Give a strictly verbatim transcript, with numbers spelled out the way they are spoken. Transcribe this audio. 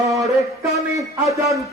কানে আজান।